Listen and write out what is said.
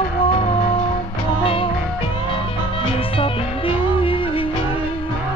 Want more. Yes, I believe.